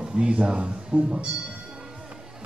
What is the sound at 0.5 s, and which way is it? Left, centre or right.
Speech, right.